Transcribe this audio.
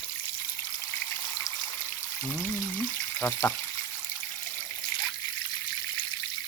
Краса.